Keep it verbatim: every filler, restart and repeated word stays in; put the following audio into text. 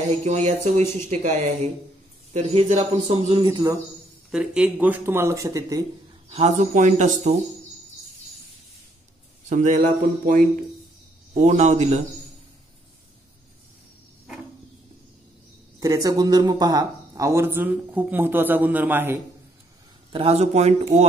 आहे किंवा याचं वैशिष्ट्य काय आहे, तर हे जर आपण समजून घेतलं तर एक गोष्ट तुम्हाला लक्षात येते. हा जो पॉइंट असतो, समजा याला आपण पॉइंट ओ नाव दिलं, तर याचा गुणधर्म पहा, आवर्जून खूप महत्वाचा गुणधर्म आहे. तर हा जो पॉइंट ओ.